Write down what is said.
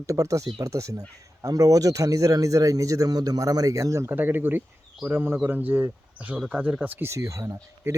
করতে পারতাছি না। আমরা অযথা নিজেরা নিজেরাই নিজেদের মধ্যে মারামারি, গ্যাঞ্জাম, কাটাকাটি করি, করে মনে করেন যে আসলে কাজের কাজ কিছুই হয় না। এটা।